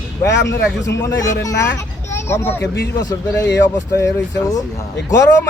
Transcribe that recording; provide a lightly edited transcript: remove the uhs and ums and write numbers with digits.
ভাই আপনারা কিছু মনে করেন না, কমপক্ষে 20 বছর ধরে এই অবস্থায় রয়েছে ও। এই গরম।